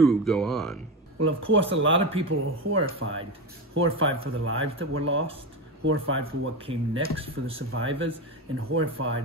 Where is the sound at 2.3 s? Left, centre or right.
Right.